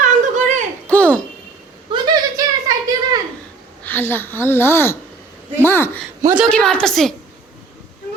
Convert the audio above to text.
আঙ্গ করে। কো? ওই যে চেয়ারের সাইড দিয়ে দেন। আল্লাহ আল্লাহ, মা মা তো কি মারতাছে।